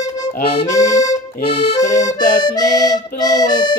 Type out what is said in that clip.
A mí, enfréntatme, provoca.